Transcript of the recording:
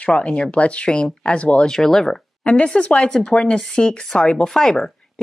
In your bloodstream as well as your liver. And this is why it's important to seek soluble fiber.